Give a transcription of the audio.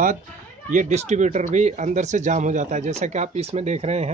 बाद ये डिस्ट्रीब्यूटर भी अंदर से जाम हो जाता है, जैसा कि आप इसमें देख रहे हैं।